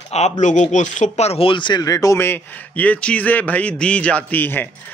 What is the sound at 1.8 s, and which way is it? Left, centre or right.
Speech, left.